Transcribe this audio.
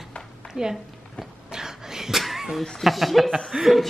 Yeah.